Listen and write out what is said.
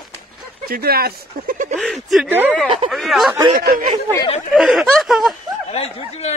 Chintu ass. Chintu.